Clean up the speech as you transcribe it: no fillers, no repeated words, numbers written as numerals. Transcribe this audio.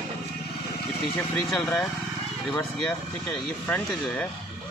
ये पीछे फ्री चल रहा है रिवर्स गियर, ठीक है। ये फ्रंट जो है।